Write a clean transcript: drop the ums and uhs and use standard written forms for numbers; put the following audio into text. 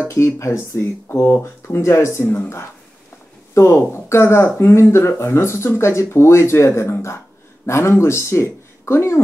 개입할 수 있고 통제할 수 있는가, 또 국가가 국민들을 어느 수준까지 보호해줘야 되는가 라는 것이 끊임없이.